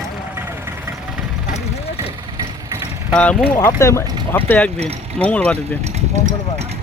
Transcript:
হ্যাঁ, হপ্তাহে হপ্তাহে একদিন, মঙ্গলবারের দিন। মঙ্গলবার।